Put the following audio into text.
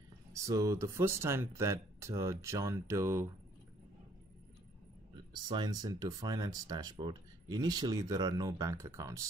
So the first time that John Doe signs into Finance Dashboard, initially there are no bank accounts.